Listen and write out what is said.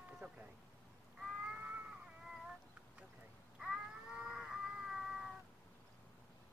It's okay. It's okay.